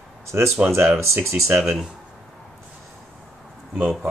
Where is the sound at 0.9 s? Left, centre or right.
Right.